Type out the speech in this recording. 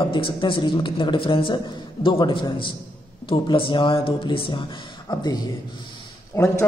आप देख सकते हैं सीरीज में कितने का डिफरेंस है, 2 का डिफरेंस, 2 प्लस यहाँ है, 2 प्लस यहाँ। अब देखिए 49।